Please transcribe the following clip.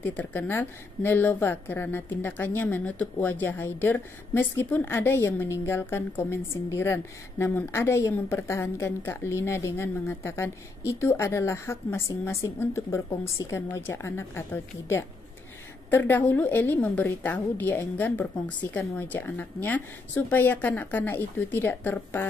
Terkenal Nelova kerana tindakannya menutup wajah Haider meskipun ada yang meninggalkan komen sindiran. Namun ada yang mempertahankan Kak Lina dengan mengatakan itu adalah hak masing-masing untuk berkongsikan wajah anak atau tidak. Terdahulu Eli memberitahu dia enggan berkongsikan wajah anaknya supaya kanak-kanak itu tidak.